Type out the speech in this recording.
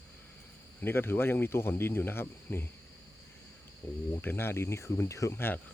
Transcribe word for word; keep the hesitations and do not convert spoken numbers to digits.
อันนี้ก็ถือว่ายังมีตัวขนดินอยู่นะครับ นี่ โอ้แต่หน้าดินนี่คือมันเยอะมาก